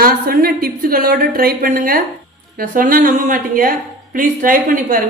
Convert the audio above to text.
நான் சொன்ன டிப்ஸுகளோடு ட்ரை பண்ணுங்க. நான் சொன்னால் நம்ப மாட்டீங்க. ப்ளீஸ் ட்ரை பண்ணி பாருங்க.